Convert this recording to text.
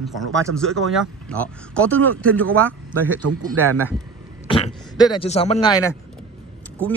Khoảng độ 350 các bác nhá. Đó, có thương lượng thêm cho các bác. Đây hệ thống cụm đèn này. Đây đèn chiếu sáng ban ngày này. Cũng như